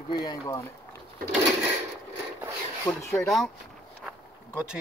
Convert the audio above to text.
Degree angle on it. Pull it straight out. Go to